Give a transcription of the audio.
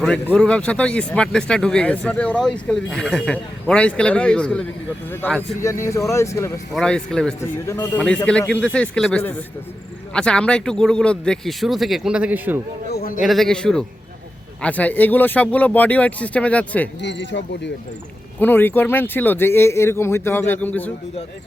মানে গরু ব্যবসা তো স্মার্টনেসটা ঢুকে গেছে। ওরাও স্কেলে বিক্রি করতেছে। ওরা স্কেলে বিক্রি করবে। স্কেলে বিক্রি করতেছে। কারণ ফ্রিজার নিয়ে গেছে, ওরাও স্কেলে বেচতেছে। ওরা স্কেলে বেচতেছে। ওই জন্য ওদের মানে স্কেলে কিনতেছে, স্কেলে বেচতেছে। আচ্ছা, আমরা একটু গরুগুলো দেখি শুরু থেকে। কোনটা থেকে শুরু? এটা থেকে শুরু। আচ্ছা, এগুলো সবগুলো বডি ওয়েট সিস্টেমে যাচ্ছে? জি, সব বডি ওয়েট ভাই। কোনো রিকোয়ারমেন্ট ছিল যে এরকম হইতে হবে, এরকম কিছু? দুই দাঁত।